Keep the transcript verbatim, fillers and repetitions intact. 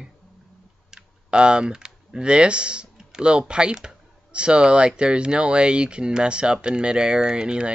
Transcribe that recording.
Um, this little pipe, so like there's no way you can mess up in midair or anything.